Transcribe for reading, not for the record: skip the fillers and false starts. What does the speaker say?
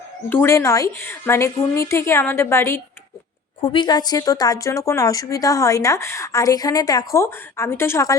দূরে নয়, মানে ঘূর্ণি থেকে আমাদের বাড়ি খুবই কাছে, তো তার জন্য কোনো অসুবিধা হয় না। আর এখানে দেখো, আমি তো সকাল।